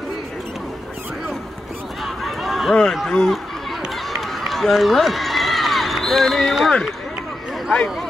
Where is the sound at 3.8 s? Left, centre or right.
Centre.